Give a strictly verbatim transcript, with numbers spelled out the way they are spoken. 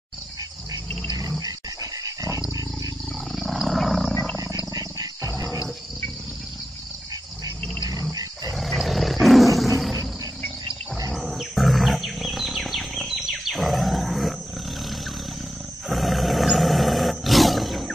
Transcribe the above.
(no speech)